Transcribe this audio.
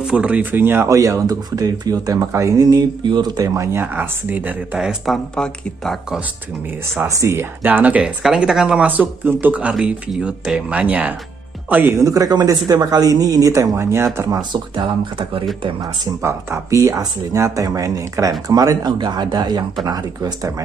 Full reviewnya. Oh ya, untuk full review tema kali ini nih pure temanya asli dari TS tanpa kita kustomisasi ya. Dan oke, sekarang kita akan masuk untuk review temanya. Oke, untuk rekomendasi tema kali ini temanya termasuk dalam kategori tema simpel, tapi aslinya tema ini keren. Kemarin udah ada yang pernah request tema.